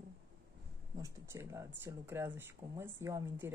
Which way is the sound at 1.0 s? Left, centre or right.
Centre.